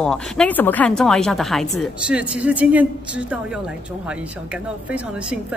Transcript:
那你怎么看中华艺校的孩子？是，其实今天知道要来中华艺校，感到非常的兴奋。